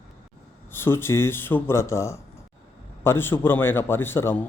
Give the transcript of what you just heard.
శుచి, శుభ్రత, పరిశుభ్రమైన పరిసరం.